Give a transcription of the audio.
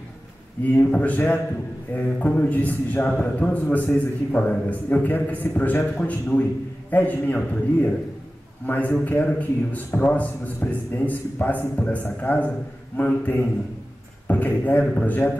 E o projeto, como eu disse já para todos vocês aqui, colegas, eu quero que esse projeto continue. É de minha autoria, mas eu quero que os próximos presidentes que passem por essa casa mantenham, porque a ideia do projeto